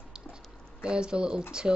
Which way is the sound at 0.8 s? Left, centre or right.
Right.